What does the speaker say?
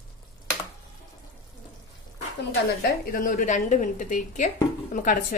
നമുക്ക് എന്നിട്ട് ഇതൊന്ന് ഒരു 2 മിനിറ്റത്തേക്ക് നമുക്ക് അടച്ചു.